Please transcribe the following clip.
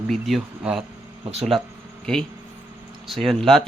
Video at magsulat. Okay? So yun, lahat.